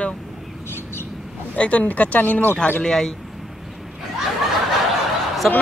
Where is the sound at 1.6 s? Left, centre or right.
Left.